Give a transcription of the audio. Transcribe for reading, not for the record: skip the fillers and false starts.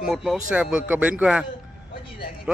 Một mẫu xe vừa cập bến cửa hàng.